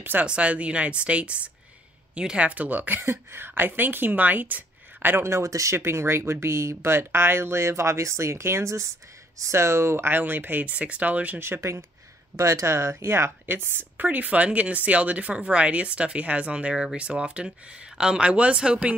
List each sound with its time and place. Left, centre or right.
0.2 s a woman's voice: right
5.2 s speech: right
10.1 s a woman's voice: right
11.3 s a woman's voice: right; by 18.9 s centre